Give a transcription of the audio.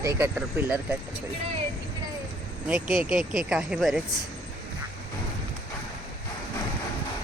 ते caterpillar, caterpillar, एक एक एक एक आहे बरेच.